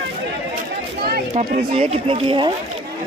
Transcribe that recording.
बापरे, ये कितने की है?